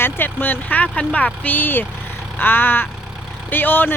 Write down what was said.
175,000 บาทฟรี ลีโอ